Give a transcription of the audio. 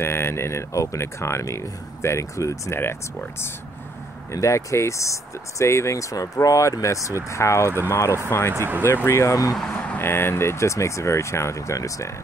Than in an open economy that includes net exports. In that case, the savings from abroad mess with how the model finds equilibrium, and it just makes it very challenging to understand.